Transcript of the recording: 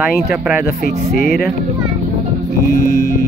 Entre a Praia da Feiticeira e